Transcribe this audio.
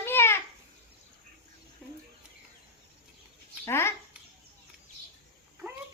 हा?